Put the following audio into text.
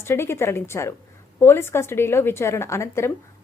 కస్టడీకి తరలించారు. పోలీస్ కస్టడీలో విచారణ అనంతరం.